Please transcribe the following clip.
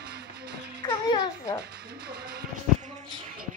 Kılıyorsun.